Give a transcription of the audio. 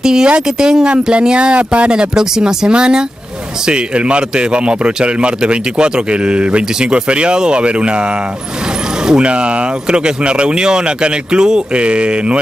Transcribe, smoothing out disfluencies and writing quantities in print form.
Actividad que tengan planeada para la próxima semana. Sí, el martes, vamos a aprovechar el martes 24, que el 25 es feriado, va a haber una creo que es una reunión acá en el club,